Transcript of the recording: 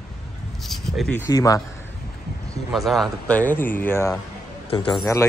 Đấy thì khi mà ra hàng thực tế thì thường thường sẽ lấy.